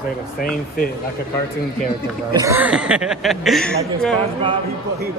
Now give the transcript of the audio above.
They the same fit, like a cartoon character, bro. Like in SpongeBob, he